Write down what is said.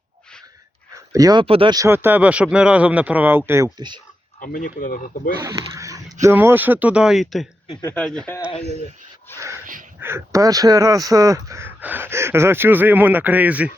Я подальше від тебе, щоб ми разом не провалились. А мені куди, за тобою? Ти можеш туди йти. Ні. Перший раз за всю зиму на кризі.